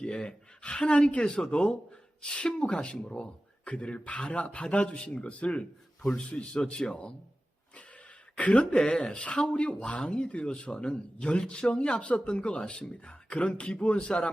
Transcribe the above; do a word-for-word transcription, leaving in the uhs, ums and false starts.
하나님께서도 침묵하심으로 그들을 받아주신 것을 볼 수 있었지요. 그런데 사울이 왕이 되어서는 열정이 앞섰던 것 같습니다. 그런 기브온 사람.